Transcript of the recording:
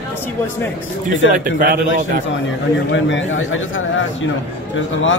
and see what's next. Do you feel like the crowd at all got on your win, man? I just had to ask, you know, there's a lot